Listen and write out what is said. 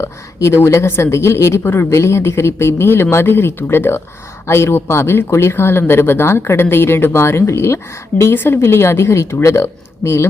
இது உலக சந்தையில் எரிபொருள் விலை அதிகரிப்பை மேலும் அதிகரித்துள்ளது. ஐரோப்பாவில் குளிர்காலம் வருவதால் கடந்த 2 வாரங்களில் டீசல் விலை அதிகரித்துள்ளது. மேலும்